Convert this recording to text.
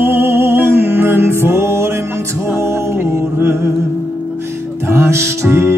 Vor dem Tore, da steht.